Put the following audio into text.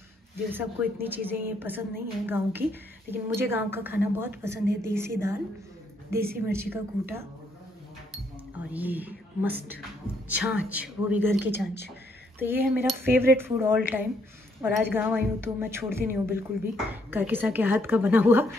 जिन सबको इतनी चीज़ें ये पसंद नहीं है गांव की, लेकिन मुझे गांव का खाना बहुत पसंद है। देसी दाल, देसी मिर्ची का कूटा और ये मस्त छाछ, वो भी घर की छाछ। तो ये है मेरा favourite food all time. और आज गांव आई हूँ तो मैं छोड़ती नहीं हूँ बिल्कुल भी काकी सा के हाथ का बना हुआ।